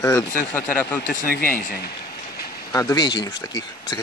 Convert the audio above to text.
Do psychoterapeutycznych więzień. A, do więzień już takich.